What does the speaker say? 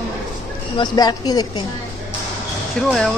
बस बैठ के देखते हैं। शुरू होया।